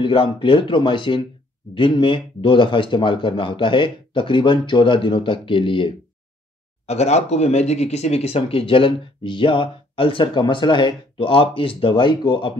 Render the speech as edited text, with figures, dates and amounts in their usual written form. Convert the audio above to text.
Milligram clarithromycin दिन में 2 दफ़ा इस्तेमाल करना होता है, तकरीबन 14 दिनों तक के लिए। अगर आपको भी मैदे की किसी भी किस्म की जलन या अल्सर का मसला है तो आप इस दवाई को अपने।